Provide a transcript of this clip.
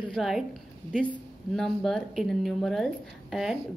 Write this number in numerals and